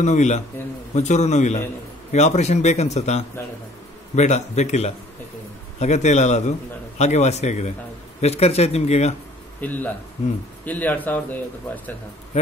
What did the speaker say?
ನೋವಿಲ್ಲ? ಒಂಚೂರು ನೋವಿಲ್ಲ. ಈಗ ಆಪರೇಷನ್ ಬೇಕನ್ಸತ್ತಾ? ಬೇಡ, ಬೇಕಿಲ್ಲ, ಅಗತ್ಯ ಇಲ್ಲ ಅಲ್ಲ ಅದು, ಹಾಗೆ ವಾಸಿಯಾಗಿದೆ. ಎಷ್ಟು ಖರ್ಚಾಯ್ತು ನಿಮ್ಗೀಗ? ಇಲ್ಲ, ಇಲ್ಲಿ 2050 ರೂಪಾಯಿ ಅಷ್ಟೇ ಸರ್.